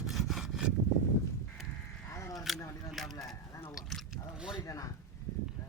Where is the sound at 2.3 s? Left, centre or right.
Centre.